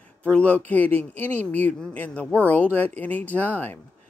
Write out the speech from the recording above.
for locating any mutant in the world at any time.